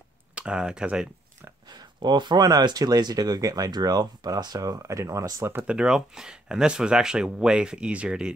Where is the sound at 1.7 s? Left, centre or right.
Right.